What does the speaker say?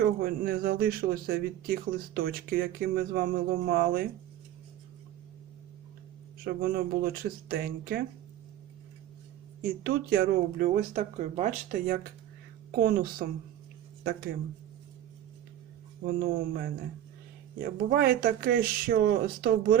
Не залишилося від тих листочків, які ми з вами ломали, щоб воно було чистеньке. І тут я роблю ось таке, бачите, як конусом таким воно у мене. Буває таке, що стовбурець.